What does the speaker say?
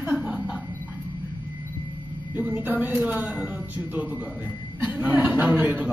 よく見た目は中東とかね、南米とか。